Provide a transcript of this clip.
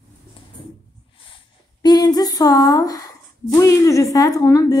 Birinci sual. Bu il Rüfət onun böyük